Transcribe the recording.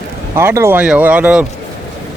$8 வாங்கியா? $8.